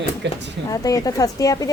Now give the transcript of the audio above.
એક જ છે. હા, તો એ તો થસ્તી આપી દે.